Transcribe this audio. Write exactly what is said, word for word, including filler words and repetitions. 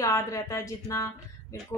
याद रहता है जितना मेरे को।